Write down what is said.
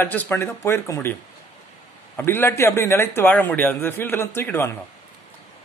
Adjust பண்ணி தான் போயிருக்க முடியும். அப்படி இல்லாட்டி அப்படி நிலைத்து வாழ முடியாது. இந்த ஃபீல்டெல்லாம் தூக்கிடுவானுங்க.